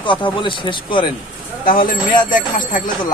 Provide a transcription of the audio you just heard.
কথা বলে শেষ করেন, তাহলে মেয়াদ এক মাস থাকলে তো।